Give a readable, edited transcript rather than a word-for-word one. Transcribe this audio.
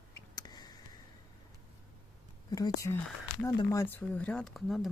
Короче, надо мать свою грядку, надо.